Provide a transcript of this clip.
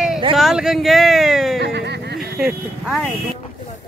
चाल गंगे।